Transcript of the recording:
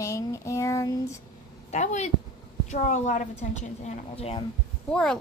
And that would draw a lot of attention to Animal Jam. Or